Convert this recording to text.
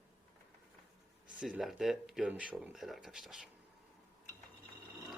Sizler de görmüş olun değerli arkadaşlar.